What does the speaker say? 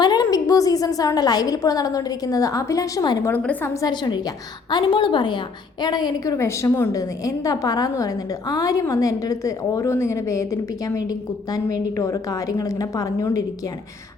Malayalam big boss season 7 ലൈവിൽ ഇപ്പോൾ നടന്നുകൊണ്ടിരിക്കുന്നത് അഭിലാഷും അനുമോളും കൂടെ സംസാരിച്ചുകൊണ്ടിരിക്കുക. അനുമോൾ പറയാ, എടാ എനിക്കൊരു വിഷമമുണ്ടെന്ന്. എന്താ പറന്ന് പറയുന്നുണ്ട്. ആര്യം വന്ന് എന്റെ അടുത്ത് ഓരോന്നിങ്ങനെ വേദനിപ്പിക്കാൻ വേണ്ടി കുത്താൻ വേണ്ടിയിട്ട് ഓരോ കാര്യങ്ങളിങ്ങനെ പറഞ്ഞുകൊണ്ടിരിക്കുകയാണ്.